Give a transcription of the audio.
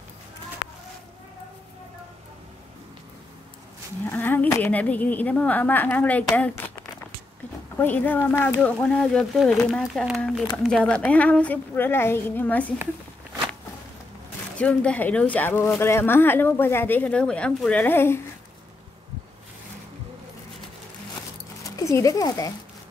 ꯑꯉꯥꯡꯒꯤ ꯌꯦꯟꯅꯕꯤꯒꯤ ꯏꯅꯝꯃ ꯑꯃ ꯑꯉꯥꯡ ꯂꯥꯏꯔꯤꯛ ꯑꯩꯈꯣꯏ ꯏꯅꯝꯃ ꯑꯃꯗꯣ ꯑꯩꯈꯣꯏꯅ ꯖꯣꯕ ꯇꯧꯔꯗꯤ ꯃꯥ ꯑꯉꯥꯡꯒꯤ ꯐꯪꯖꯕ ꯃꯌꯥꯝ ꯑꯃꯁꯨ ꯄꯨꯔ ꯂꯥꯛꯑꯦ ꯏꯅꯝꯃꯁꯦ꯫ ꯌꯨꯝꯗ ꯍꯩꯅꯧ ꯆꯥꯕ ꯋꯥꯀꯂꯦ ꯃꯥ ꯍꯜꯂꯕ ꯕꯖꯥꯔꯗꯩ ꯍꯩꯅꯧ ꯃꯌꯥꯝ ꯄꯨꯔ ꯂꯥꯛꯑꯦ꯫ ꯀꯦꯖꯤꯗ ꯀꯌꯥ ꯇꯥꯏ?